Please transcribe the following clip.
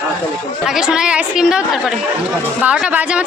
আগে সোনাই আইসক্রিম দাও, তারপরে 12টা বাজে আমার।